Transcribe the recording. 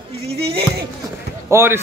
और।